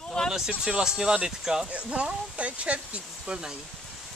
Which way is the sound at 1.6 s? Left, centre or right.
Right.